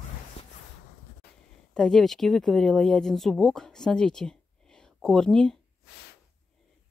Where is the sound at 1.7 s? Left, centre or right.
Centre.